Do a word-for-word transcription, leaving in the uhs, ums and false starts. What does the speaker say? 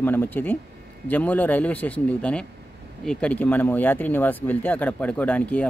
మనం వచ్చేది జమ్మూలో railway station దిగుతానే ఇక్కడికి మనము యాత్రి నివాస్కి వెళ్తే అక్కడ పడుకోవడానికి.